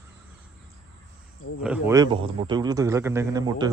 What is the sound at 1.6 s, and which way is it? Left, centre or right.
A man's voice, centre.